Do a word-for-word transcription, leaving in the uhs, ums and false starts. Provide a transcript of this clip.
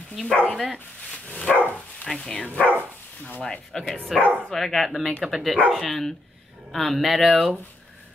Can you believe it? I can. My life. Okay, so this is what I got. The Makeup Addiction um, Meadow.